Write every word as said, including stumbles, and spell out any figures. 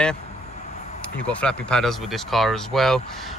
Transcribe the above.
You've got flappy paddles with this car as well.